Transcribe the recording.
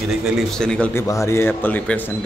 ये देखिए लिफ्ट से निकलते बाहर ये Apple repair centre.